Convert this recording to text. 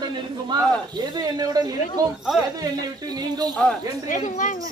இருக்குமா, எது என்னுடன் இருக்கும், எது என்னை விட்டு நீங்கும் என்று.